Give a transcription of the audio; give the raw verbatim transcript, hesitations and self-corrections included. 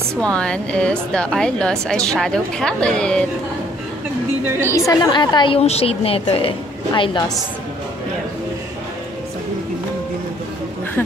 This one is the Eyelust Eyeshadow Palette. Iisa lang ata yung shade nito eh. Eyelust. Yeah. Sabi ni Kim, nag-dinner daw dito.